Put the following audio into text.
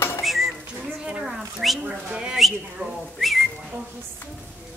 Turn your head around. Turn your There you go, big boy. Oh, he's so cute.